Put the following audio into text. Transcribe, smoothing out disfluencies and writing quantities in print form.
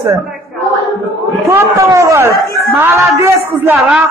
To'rtta o'g'il. Молодец, qizlar.